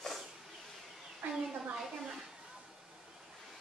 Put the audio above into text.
អញមានតបាយទេម៉ាក់។